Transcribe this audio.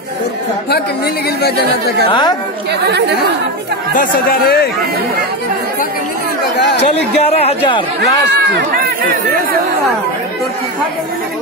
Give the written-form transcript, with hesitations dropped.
फूफा के मिल गइल बा जना तक। हाँ? 10,001। चल 11,000 लास्ट। तोर फूफा के मिल।